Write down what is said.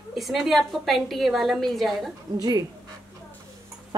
इसमें भी आपको पैंट ये वाला मिल जाएगा। जी।